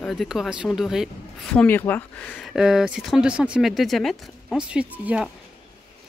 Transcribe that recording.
Décoration dorée, fond miroir. C'est 32 cm de diamètre. Ensuite, il y a